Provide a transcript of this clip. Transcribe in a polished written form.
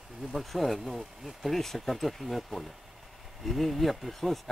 Небольшое, но приличное картофельное поле. И мне пришлось.